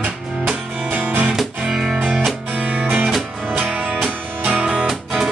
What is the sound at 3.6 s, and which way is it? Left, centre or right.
Music, right.